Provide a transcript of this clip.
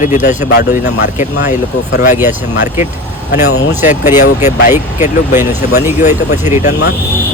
દીધા છે બારડોલીના માર્કેટમાં. એ લોકો ફરવા ગયા છે માર્કેટ અને હું ચેક કરી આવું કે બાઇક કેટલું બન્યું છે. બની ગયું હોય તો પછી રિટર્નમાં.